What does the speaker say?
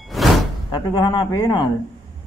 තටු ගහනවා පේනවද?